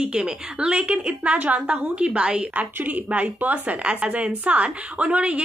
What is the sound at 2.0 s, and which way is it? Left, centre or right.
Speech, right.